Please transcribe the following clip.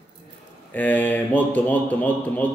Molto molto molto molto.